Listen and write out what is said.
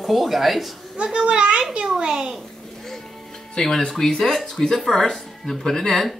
Cool, guys. Look at what I'm doing. So you want to squeeze it? Squeeze it first, and then put it in.